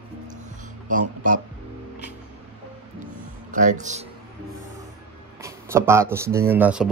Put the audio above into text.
Punk Pop cards. Sapatos din yung nasa.